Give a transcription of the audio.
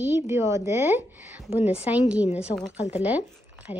И bu yoqda buni sangini sovg'a qildilar.